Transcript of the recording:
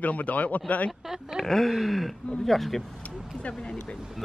Been on my diet one day. What did you ask him? He's having any bits.